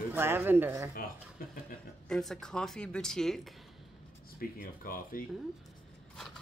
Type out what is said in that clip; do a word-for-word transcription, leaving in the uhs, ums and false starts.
Lavender. Oh. It's a coffee boutique. Speaking of coffee. Mm-hmm.